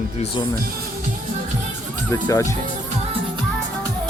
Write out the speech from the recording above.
Дві зони дитячі.